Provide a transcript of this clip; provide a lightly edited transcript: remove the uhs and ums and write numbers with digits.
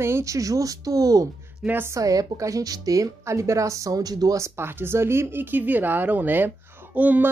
Justo nessa época a gente ter a liberação de duas partes ali e que viraram, né, uma